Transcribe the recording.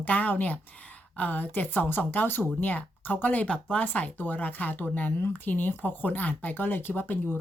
9เนี่ย72290เนี่ยเขาก็เลยแบบว่าใส่ตัวราคาตัวนั้น ทีนี้พอคนอ่านไปก็เลยคิดว่าเป็นยู